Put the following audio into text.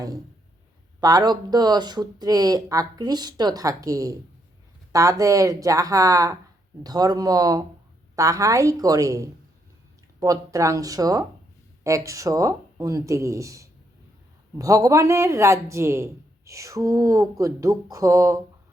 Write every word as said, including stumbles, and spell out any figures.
প্রারব্ধ সূত্রে আকৃষ্ট থাকে, তাদের যাহা ধর্ম তাহাই করে। পত্রাংশ একশো উনতিরিশ। ভগবানের রাজ্যে সুখ দুঃখ।